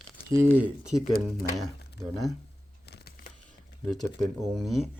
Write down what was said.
ที่เป็นไหนอ่ะเดี๋ยวนะ หรือจะเป็นองค์นี้